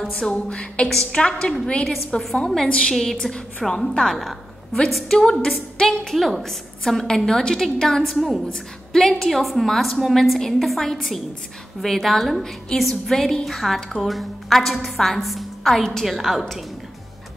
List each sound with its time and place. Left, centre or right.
0.3 s a woman's voice: left; by 3.2 s centre
3.2 s a woman's voice: centre